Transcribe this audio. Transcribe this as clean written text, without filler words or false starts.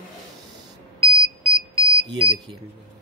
ये देखिए।